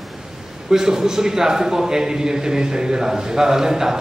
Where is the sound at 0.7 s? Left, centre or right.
Centre.